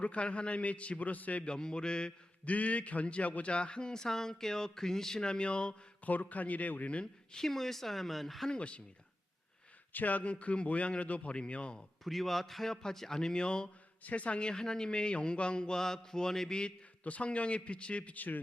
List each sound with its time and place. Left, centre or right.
0.0 s a man's voice: left
1.5 s a man's voice: left
2.4 s a man's voice: left
6.1 s a man's voice: left
7.0 s speech: centre
8.4 s a man's voice: left
9.9 s a man's voice: left
12.0 s a man's voice: centre; by 13.7 s left
14.0 s a man's voice: left; by 16.6 s centre
17.0 s a man's voice: left